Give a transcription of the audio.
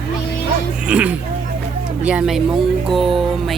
Yan, may munggo, may